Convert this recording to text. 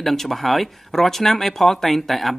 ដឹងច្បាស់ហើយរាល់ឆ្នាំ Apple តែងតែ